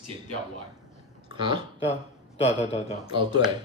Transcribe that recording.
减掉 y。啊？对啊，对啊，对啊，对啊，对啊。哦，对。